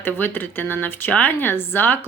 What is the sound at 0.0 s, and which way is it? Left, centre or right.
Speech, left.